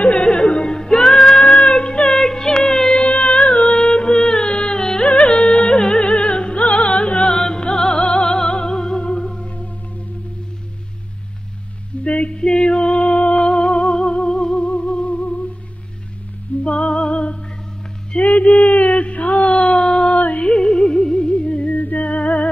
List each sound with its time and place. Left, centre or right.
0.0 s music: left
2.0 s music: centre
2.6 s a sound: centre
3.0 s a sound: left
3.6 s music: centre
7.2 s music: centre
12.0 s a sound: left
12.4 s music: left
16.6 s music: left
18.1 s a sound: left
20.1 s music: left
20.4 s music: centre
21.3 s music: left
21.7 s music: left